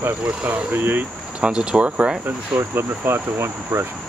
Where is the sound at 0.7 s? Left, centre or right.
Right.